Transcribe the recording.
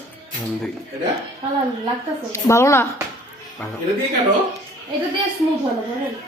Colour লাগতাছে। ভালো না। এটা দিয়ে কাটো। এটা দিয়ে স্মুথ হলো, ধরেন।